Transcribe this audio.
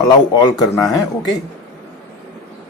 Allow all करना है, okay.